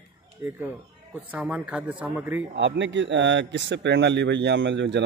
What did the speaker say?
एक कुछ सामान, खाद्य सामग्री। आपने किससे प्रेरणा ली भैया? मैं जो जन्म।